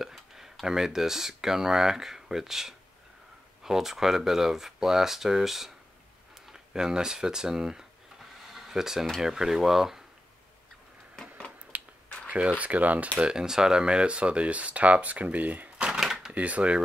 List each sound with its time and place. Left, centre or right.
0.0 s speech: centre
8.5 s a sound: centre
9.2 s speech: centre
11.7 s finger snapping: right
12.3 s speech: right
13.2 s speech: centre; by 15.7 s right
15.8 s typewriter: centre
16.3 s speech: right